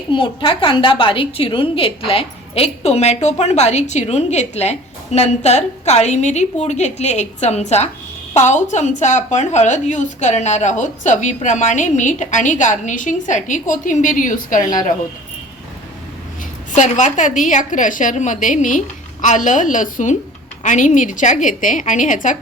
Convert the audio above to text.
एक मोठा कांदा बारीक चिरून घेतलाय, एक टोमॅटो पण बारीक चिरून घेतलाय. नंतर काळी मिरी पूड घेतली 1 चमचा, पाव चमचा आपण हळद यूज करणार आहोत, चवीप्रमाणे मीठ आणि गार्निशिंगसाठी कोथिंबीर यूज करणार आहोत. सर्वात आधी या क्रशरमध्ये मी आलं, लसूण आणि मिरच्या घेते आणि ह्याचा